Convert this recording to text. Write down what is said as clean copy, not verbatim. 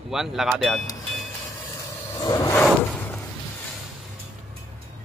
1, लगा दे आग।